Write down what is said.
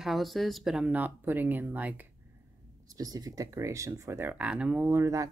Houses, but I'm not putting in like specific decoration for their animal or that.